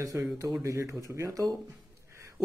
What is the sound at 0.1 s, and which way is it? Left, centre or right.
A man's voice, right.